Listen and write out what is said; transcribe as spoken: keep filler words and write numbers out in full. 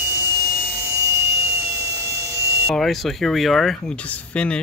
All right, so here we are. We just finished.